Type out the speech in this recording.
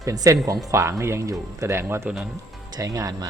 เป็นเส้นขวางๆยังอยู่ แสดงว่าตัวนั้นใช้งานมา